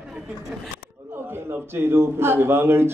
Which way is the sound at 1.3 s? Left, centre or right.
Right.